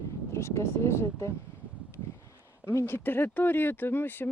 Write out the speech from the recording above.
Трошки освіжити мені територію, тому що.